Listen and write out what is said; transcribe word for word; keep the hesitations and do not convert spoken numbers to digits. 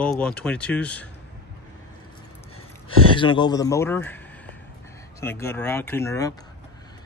Go on twenty-twos. He's gonna go over the motor. He's gonna gut her out, clean her up.